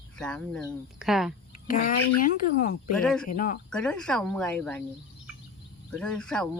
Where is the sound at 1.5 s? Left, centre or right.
Left.